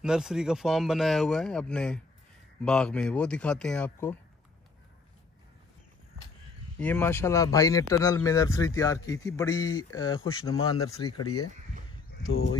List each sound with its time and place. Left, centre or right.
0.0 s speech: centre
6.8 s a man's voice: centre
11.1 s speech: left